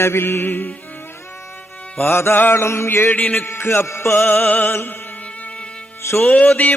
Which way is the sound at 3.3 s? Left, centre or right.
Left.